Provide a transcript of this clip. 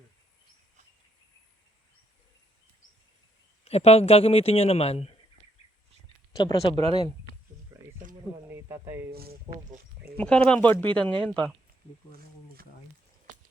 Eh pag gagamitin nyo naman, sobra-sobra rin. Siyempre, isa mo naman ni tatay yung kubo. Eh, Magkano ba ang board bitan ngayon pa? Hindi ko alam kung magkano.